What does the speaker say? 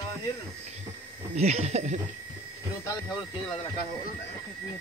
Preguntarle si ahora tiene la de la casa.